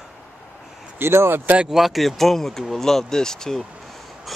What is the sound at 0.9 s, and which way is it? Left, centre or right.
Speech, right.